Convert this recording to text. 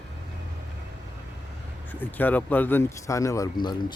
Şu eki Araplardan iki tane var bunların.